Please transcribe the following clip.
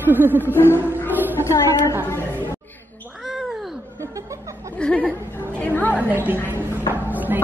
Wow! Came out already.